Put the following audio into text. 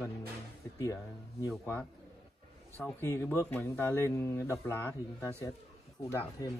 Cần phải tỉa nhiều quá. Sau khi cái bước mà chúng ta lên đập lá thì chúng ta sẽ phụ đạo thêm.